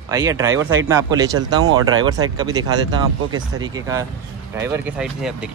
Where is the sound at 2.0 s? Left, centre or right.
Centre.